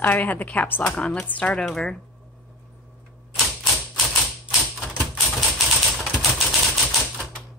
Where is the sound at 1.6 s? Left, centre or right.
Centre.